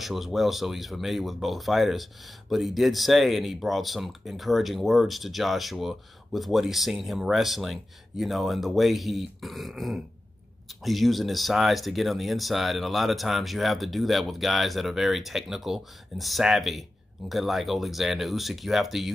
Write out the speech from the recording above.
As well, so he's familiar with both fighters. But he did say, and he brought some encouraging words to Joshua with what he's seen him wrestling, you know, and the way he's using his size to get on the inside. And a lot of times you have to do that with guys that are very technical and savvy, okay, like Olexander Usyk. You have to